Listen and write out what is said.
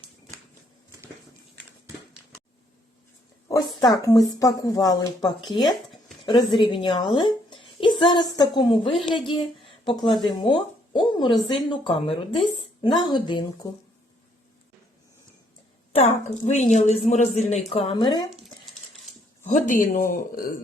Ось так ми спакували в пакет, розрівняли і зараз в такому вигляді покладемо у морозильну камеру десь на годинку. Так, вийняли з морозильної камери. Годину.